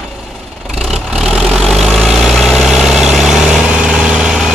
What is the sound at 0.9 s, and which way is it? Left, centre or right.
Vehicle, centre.